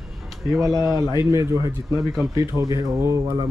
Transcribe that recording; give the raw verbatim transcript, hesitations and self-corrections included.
ये वाला लाइन में जो है जितना भी कंप्लीट हो गया है वो वाला।